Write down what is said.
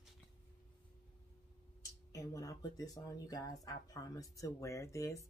And when I put this on, you guys, I promise to wear this.